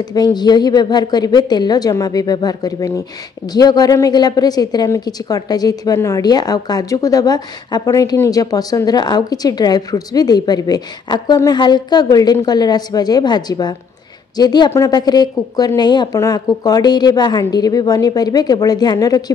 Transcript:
ସେଥିପାଇଁ ଘିଅ ହିଁ ବ୍ୟବହାର କରିବେ, ତେଲ ଜମା ବି ବ୍ୟବହାର କରିବେନି। ଘିଅ ଗରମ ହେଇଗଲା ପରେ ସେଇଥିରେ ଆମେ କିଛି କଟା ଯାଇଥିବା ନଡ଼ିଆ ଆଉ କାଜୁକୁ ଦେବା। ଆପଣ ଏଠି ନିଜ ପସନ୍ଦର ଆଉ କିଛି ଡ୍ରାଏ ଫ୍ରୁଟ୍ସ ବି ଦେଇପାରିବେ। ଆକୁ ଆମେ ହାଲକା ଗୋଲ୍ଡେନ୍ କଲର୍ ଆସିବା ଯାଏ ଭାଜିବା। ଯଦି ଆପଣଙ୍କ ପାଖରେ କୁକର୍ ନାହିଁ, ଆପଣ ଆକୁ କଡ଼େଇରେ ବା ହାଣ୍ଡିରେ ବି ବନେଇ ପାରିବେ। କେବଳ ଧ୍ୟାନ ରଖିବେ।